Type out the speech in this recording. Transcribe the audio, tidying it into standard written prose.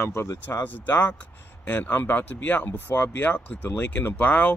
I'm Brother Tazadaq, and I'm about to be out. And before I be out, click the link in the bio.